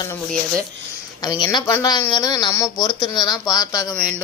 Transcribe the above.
பண்ண முடியாது. அவங்க என்ன பண்ணுறாங்கிறத நம்ம பொறுத்திருந்து தான் பார்த்தாக வேண்டும்.